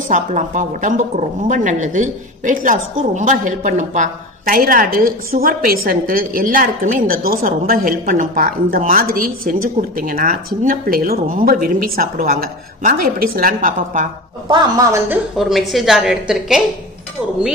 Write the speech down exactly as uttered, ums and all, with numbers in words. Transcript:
சாப்பிடலாம்ப்பா. உடம்புக்கு ரொம்ப நல்லது, வெயிட் லாஸ்க்கும் ரொம்ப ஹெல்ப் பண்ணும்ப்பா. Thyroid, sugar patient எல்லாருக்குமே இந்த தோசை ரொம்ப ஹெல்ப் பண்ணும்ப்பா. இந்த மாதிரி செஞ்சு கொடுத்தீங்கன்னா சின்ன பிள்ளைகளும் ரொம்ப விரும்பி சாப்பிடுவாங்க. வாங்க எப்படி செய்யலான்னு பாப்பாப்பா. அப்பா அம்மா வந்து ஒரு மிக்ஸி ஜார் எடுத்திருக்கேன். ஒரு.